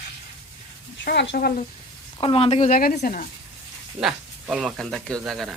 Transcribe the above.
সকাল সকাল কলমাকান্দা কেউ জায়গা দিছে না? না, কলমাকান্দা কেউ জায়গা না।